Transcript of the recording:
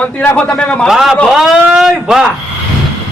શાંતિ રાખો તમે, હવે વાહ ભાઈ વાહ.